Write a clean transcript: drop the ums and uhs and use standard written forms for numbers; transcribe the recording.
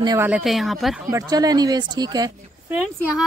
वाले थे यहाँ पर, बट चलो एनीवेज ठीक है। फ्रेंड्स यहाँ।